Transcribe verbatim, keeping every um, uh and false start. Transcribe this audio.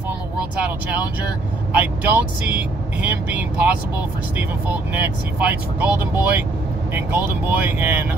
Former world title challenger. I don't see him being possible for Stephen Fulton next. He fights for Golden Boy, and Golden Boy and